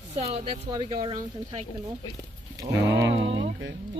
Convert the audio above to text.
So that's why we go around and take them off. Oh. Okay.